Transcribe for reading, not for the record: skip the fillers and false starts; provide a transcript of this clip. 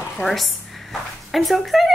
Of course. I'm so excited.